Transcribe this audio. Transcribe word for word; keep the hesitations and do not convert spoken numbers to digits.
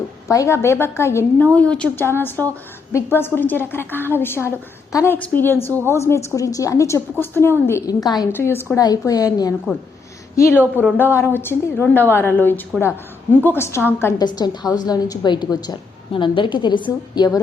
పైగా బేబక్క ఎన్నో యూట్యూబ్ ఛానల్స్లో బిగ్ బాస్ గురించి రకరకాల విషయాలు, తన experience, house mates గురించి అన్నీ చెప్పుకొస్తూనే ఉంది. ఇంకా ఆ ఇంటర్వ్యూస్ కూడా అయిపోయాయని నేను అనుకోను. ఈ లోపు రెండో వారం వచ్చింది. రెండో వారంలో నుంచి కూడా ఇంకొక స్ట్రాంగ్ కంటెస్టెంట్ హౌస్లో నుంచి బయటకు వచ్చారు. మనందరికీ తెలుసు ఎవరు.